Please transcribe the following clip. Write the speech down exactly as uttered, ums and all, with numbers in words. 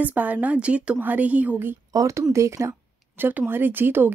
इस बार ना जीत तुम्हारी ही होगी और तुम देखना जब तुम्हारी जीत होगी।